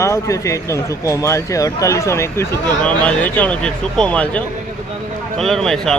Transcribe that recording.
ભાવ થયો છે. એકદમ સૂકો માલ છે. 4821 રૂપિયામાં માલ વેચાણો છે. સૂકો માલ છે, કલરમાં સારો.